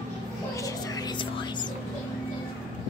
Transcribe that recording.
You just heard his voice.